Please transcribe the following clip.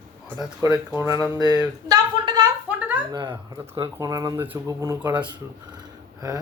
হঠাৎ করে কোন আনন্দে? দাও ফোনটা, দাও ফোনটা দাও। না, হঠাৎ করে কোন আনন্দে চুকুপুনু করা হ্যাঁ।